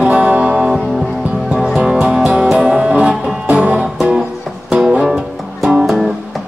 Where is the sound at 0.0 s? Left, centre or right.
Right.